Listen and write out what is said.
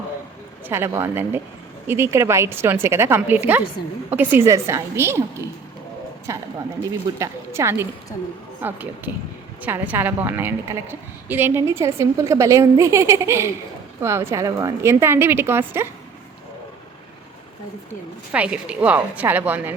చాలా బాగుందండి ఇది. ఇక్కడ వైట్ స్టోన్సే కదా కంప్లీట్గా? ఓకే, సిజర్స్ ఇవి. ఓకే, చాలా బాగుందండి. ఇవి బుట్ట చాందిని. ఓకే, చాలా చాలా బాగున్నాయండి కలెక్షన్. ఇదేంటండి, చాలా సింపుల్గా భలే ఉంది. వావ్, చాలా బాగుంది. ఎంత అండి వీటి కాస్ట్? 550 అండి. 550. వావ్, చాలా బాగుందండి.